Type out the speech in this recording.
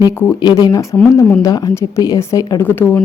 నీకు ఏదైనా సంబంధం ఉందా అని చెప్పి ఎస్ఐ అడుగుతూ.